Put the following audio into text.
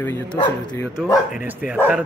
En YouTube, YouTube, en este tarde.